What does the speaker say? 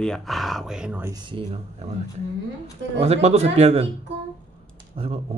Ah, bueno, ahí sí, ¿no? ¿Hace cuánto se pierden?